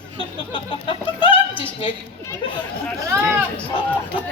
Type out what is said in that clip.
Gdzie śmiech?